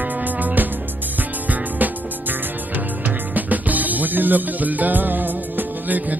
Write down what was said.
When you look for love, they can.